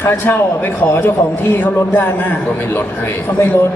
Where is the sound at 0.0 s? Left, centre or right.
Left.